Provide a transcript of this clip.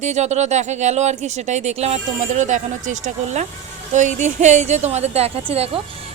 দিয়ে যতটা দেখা গেল আর কি সেটাই দেখলাম, আর তোমাদেরও দেখানোর চেষ্টা করলাম। তো এই দিয়ে এই যে তোমাদের দেখাচ্ছি দেখো।